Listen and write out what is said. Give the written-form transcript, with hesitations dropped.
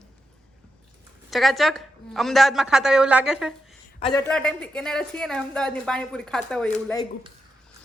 ચકાચક. અમદાવાદમાં ખાતા હોય એવું લાગે છે. આજે એટલા ટાઈમથી કેનેડા છીએ ને, અમદાવાદની પાણીપુરી ખાતા હોય એવું લાગ્યું.